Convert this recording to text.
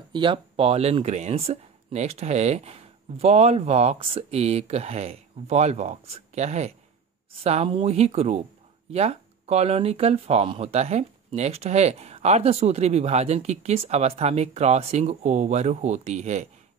या pollen grains. Next है Volvox एक है। वॉलवॉक्स क्या है? सामूहिक रूप या कॉलोनिकल फॉर्म होता है। नेक्स्ट है अर्धसूत्री विभाजन की किस अवस्था में क्रॉसिंग ओवर होती है?